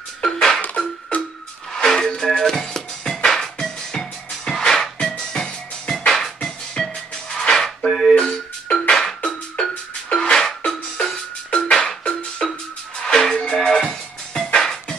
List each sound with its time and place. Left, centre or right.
0.2 s a sound: centre
1.7 s music: centre
10.1 s music: centre